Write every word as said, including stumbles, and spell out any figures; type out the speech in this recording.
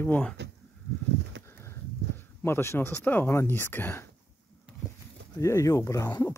Его маточного состава она низкая. Я ее убрал. Ну,